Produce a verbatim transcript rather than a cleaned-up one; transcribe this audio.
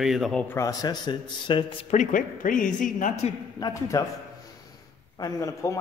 You the whole process. It's, it's pretty quick, pretty easy, not too, not too tough. I'm gonna pull my